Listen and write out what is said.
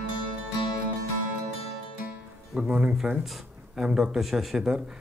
Good morning friends, I am Dr. Shashidhar.